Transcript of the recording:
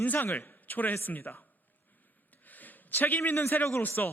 인상을 초래했습니다. 책임 있는 세력으로서.